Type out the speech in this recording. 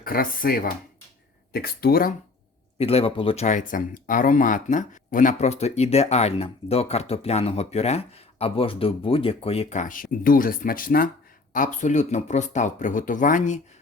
Красива текстура. Підлива виходить ароматна, вона просто ідеальна до картопляного пюре або ж до будь-якої каші. Дуже смачна, абсолютно проста в приготуванні.